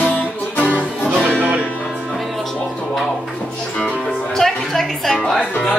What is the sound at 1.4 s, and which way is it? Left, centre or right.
Music, right.